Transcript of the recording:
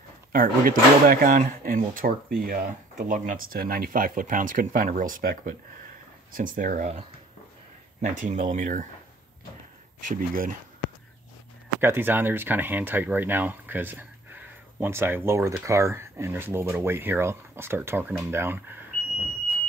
All right, we'll get the wheel back on and we'll torque the lug nuts to 95 foot-pounds. Couldn't find a real spec, but since they're 19 millimeter, should be good. Got these on there just kind of hand tight right now because once I lower the car and there's a little bit of weight here, I'll start torquing them down.